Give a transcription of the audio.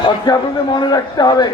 আজকে আপনাদের মনে রাখতে হবে।